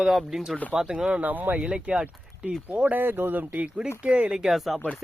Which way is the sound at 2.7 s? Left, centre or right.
Right.